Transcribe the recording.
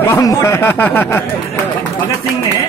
भगत सिंह ने।